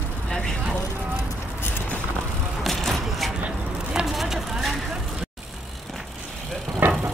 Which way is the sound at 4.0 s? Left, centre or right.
Centre.